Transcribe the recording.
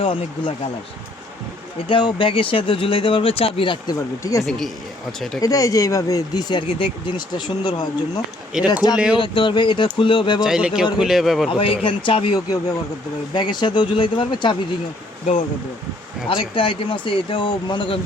অনেকগুলা কালার। এটাও ব্যাগের সাথে ঝুলাইতে পারবে, চাবি রাখতে পারবে, ঠিক আছে? এটা কি? আচ্ছা, এটা এটা এই যে এইভাবে দিছে আর কি, দেখ জিনিসটা সুন্দর হওয়ার জন্য। এটা চাবি রাখতে পারবে, এটা খুলেও ব্যবহার করতে চাইলে কেউ পারবে, খুলে ব্যবহার করতে পারবে। আবার এখানে চাবিও কেউ ব্যবহার করতে পারবে, ব্যাগের সাথেও ঝুলাইতে পারবে, চাবি রিংও ব্যবহার করতে পারবে। আরেকটা আইটেম আছে, এটাও মনে করেন।